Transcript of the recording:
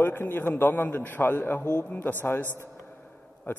Wolken ihren donnernden Schall erhoben, das heißt, als